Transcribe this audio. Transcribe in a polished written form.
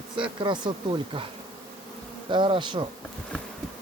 Це красотулька. Хорошо.